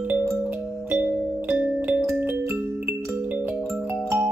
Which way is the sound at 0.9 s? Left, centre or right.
Right.